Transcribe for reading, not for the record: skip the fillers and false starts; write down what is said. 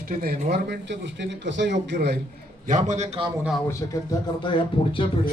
दृष्टीने, एन्व्हायरमेंटच्या दृष्टीने कसं योग्य राहील यामध्ये काम होणं आवश्यक आहे. त्याकरता या पुढच्या पिढी.